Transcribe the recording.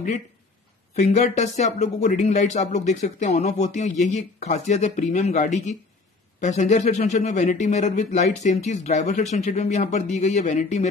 Complete finger touch से आप लोगों को रीडिंग लाइट्स आप लोग देख सकते हैं ऑन ऑफ होती हैं। यही एक खासियत है प्रीमियम गाड़ी की। Passenger side sunshade में vanity mirror with light same चीज driver side sunshade में भी यहाँ पर दी गई है वैनिटी।